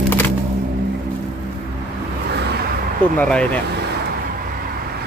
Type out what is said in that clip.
ต้นอะไรเนี่ย